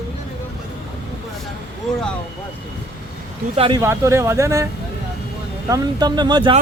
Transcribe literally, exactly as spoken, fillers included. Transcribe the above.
તું તારી વાતો રે વધે ને, તમને તમને મજા.